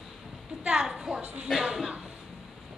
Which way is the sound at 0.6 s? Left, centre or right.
Centre.